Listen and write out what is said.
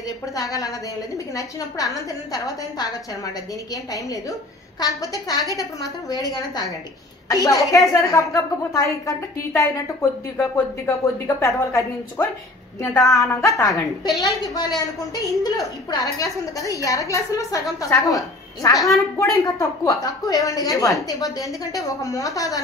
ఎప్పుడు తాగాలన్నది ఏం లేదు, మీకు నచ్చినప్పుడు అన్నం తిన్న తర్వాత అయినా తాగొచ్చు అనమాట. దీనికి ఏం టైం లేదు. కాకపోతే తాగేటప్పుడు మాత్రం వేడిగానే తాగండి. ఒకేసారి cup cup cup తాగి కంటే టీ తాగినట్టు కొద్దిగా కొద్దిగా కొద్దిగా పెదవులకు అందించుకొని నిదానంగా తాగండి. పిల్లలకి ఇవ్వాలి అనుకుంటే ఇందులో ఇప్పుడు అర గ్లాస్ ఉంది కదా, ఈ అర గ్లాసులో సగం సగానికి కూడా ఇంకా తక్కువ ఇవ్వండి, కానీ ఇంత ఇవ్వద్దు. ఎందుకంటే ఒక మోతాదు.